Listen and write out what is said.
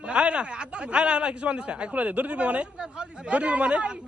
আয় না, আয় না, না কিছু বান্ধিস না, আগে খোলা দে। দড়ি দিব মানে, দড়ি দিব মানে।